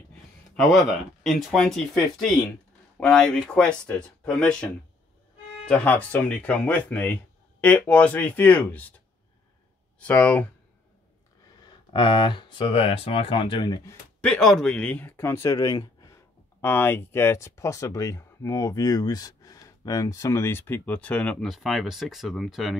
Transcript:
However, in 2015, when I requested permission to have somebody come with me, it was refused. So I can't do anything. Bit odd really, considering I get possibly more views than some of these people turn up, and there's 5 or 6 of them turning.